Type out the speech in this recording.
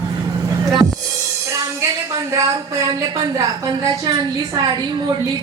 राम गेले 15 रुपये आणले 15, 15ची आणली साडी मोडली.